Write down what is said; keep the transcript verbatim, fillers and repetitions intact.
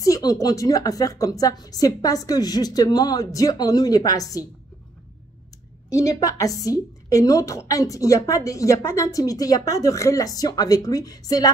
Si on continue à faire comme ça, c'est parce que justement Dieu en nous, il n'est pas assis. Il n'est pas assis et notre il n'y a pas de, il n'y a pas d'intimité, il n'y a pas de relation avec lui. C'est la